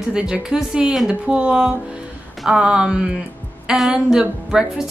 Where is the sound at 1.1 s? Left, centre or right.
Right.